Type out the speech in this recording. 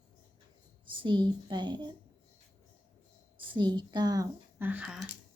48 49นะคะ